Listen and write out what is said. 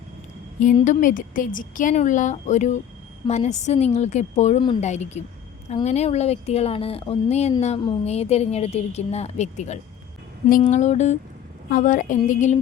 എന്തും ത്യജിക്കാനുള്ള ഒരു മനസ്സ് നിങ്ങൾക്ക് എപ്പോഴും ഉണ്ടായിരിക്കും. അങ്ങനെയുള്ള വ്യക്തികളാണ് 1 എന്ന മൂങ്ങയെ തിരഞ്ഞെടുത്തിരിക്കുന്ന വ്യക്തികൾ. നിങ്ങളോട് അവർ എന്തെങ്കിലും.